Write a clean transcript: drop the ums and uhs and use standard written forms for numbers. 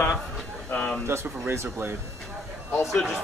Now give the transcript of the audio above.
Just with a razor blade. Also, just.